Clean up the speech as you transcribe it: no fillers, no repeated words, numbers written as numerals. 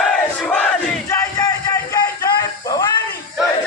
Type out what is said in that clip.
Shivaji. Jai Jai Jai Jai Jai Bhavani.